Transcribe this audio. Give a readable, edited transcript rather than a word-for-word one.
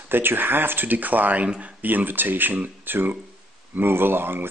that you have to decline the invitation to move along with.